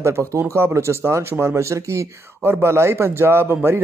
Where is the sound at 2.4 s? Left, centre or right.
Right.